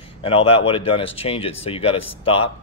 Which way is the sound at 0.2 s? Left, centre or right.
Left.